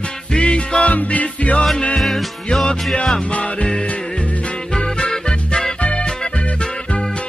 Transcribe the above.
Sin condiciones yo te amaré.